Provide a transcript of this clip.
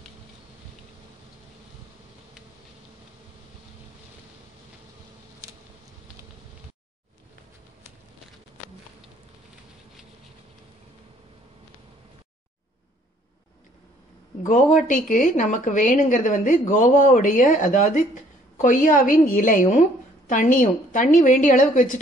கோவா டீக்கு நமக்கு வேணுங்கிறது வந்து கோவாவுடைய, அதாவது கொய்யாவின் இலையும் தண்ணியும். தண்ணி வேண்டிய அளவுக்கு வச்சுட்டு.